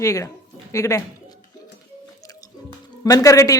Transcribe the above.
इकडं इकडे बंद कर ग टीव्ही.